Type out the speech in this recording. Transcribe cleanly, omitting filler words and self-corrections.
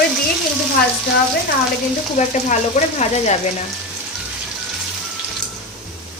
দিয়ে কিন্তু ভাজতে হবে, নাহলে কিন্তু খুব একটা ভালো করে ভাজা যাবে না।